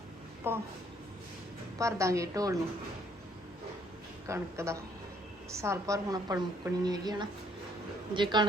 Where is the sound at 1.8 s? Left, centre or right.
Centre.